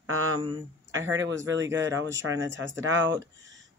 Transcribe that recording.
I heard it was really good. I was trying to test it out.